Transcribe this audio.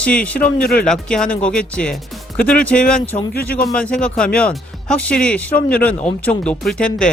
실업률을 낮게 하는 거겠지. 그들을 제외한 정규 직업만 생각하면 확실히 실업률은 엄청 높을 텐데.